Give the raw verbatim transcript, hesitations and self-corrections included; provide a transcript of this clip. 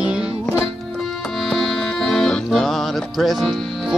You. I'm not a present.